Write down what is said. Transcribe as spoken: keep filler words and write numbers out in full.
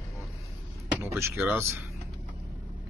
Кнопочки раз.